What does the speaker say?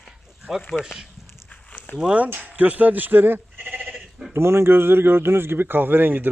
Akbaş. Duman göster dişleri. Dumanın gözleri gördüğünüz gibi kahverengidir.